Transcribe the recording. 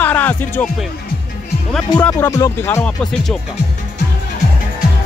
आ रहा है शिव चौक पे, तो मैं पूरा पूरा ब्लॉग दिखा रहा हूँ आपको शिव चौक का।